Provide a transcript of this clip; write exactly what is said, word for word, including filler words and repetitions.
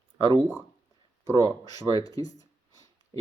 Рух, про швидкість.